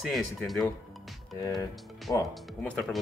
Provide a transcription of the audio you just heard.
Paciência, entendeu? Ó, vou mostrar pra